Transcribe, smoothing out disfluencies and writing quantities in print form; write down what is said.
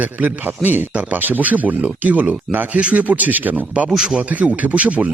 এক প্লেট ভাত নিয়ে তার পাশে বসে বলল, কি হলো, না খেয়ে শুয়ে পড়ছিস কেন? বাবু শোয়া থেকে উঠে বসে বলল,